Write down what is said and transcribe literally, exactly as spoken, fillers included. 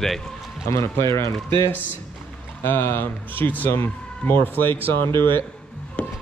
Today. I'm gonna play around with this, um, shoot some more flakes onto it.